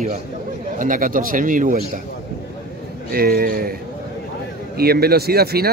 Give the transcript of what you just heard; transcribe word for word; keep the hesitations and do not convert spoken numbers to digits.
Anda catorce mil vueltas. Eh, y en velocidad final.